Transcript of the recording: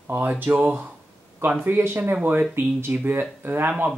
और जो कॉन्फ़िगरेशन है वो है 3 GB RAM और।